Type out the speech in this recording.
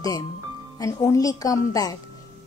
them and only come back.